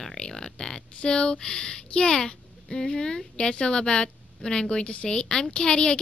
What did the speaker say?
Sorry about that. So, yeah, that's all about what I'm going to say. I'm Catty.